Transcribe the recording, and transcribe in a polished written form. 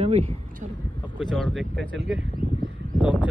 भाई। चलो अब कुछ और देखते हैं चल के। तो हम।